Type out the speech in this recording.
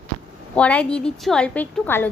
কড়াই দিয়ে দিচ্ছি অল্প একটু কালো।